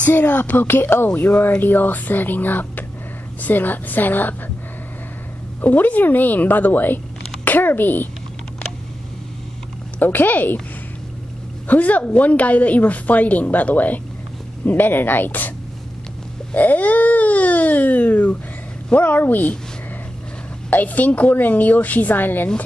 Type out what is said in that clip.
Sit up, okay? Oh, you're already all setting up. Sit up, set up. What is your name, by the way? Kirby. Okay. Who's that one guy that you were fighting, by the way? Metaknight. Oh. Where are we? I think we're in Yoshi's Island.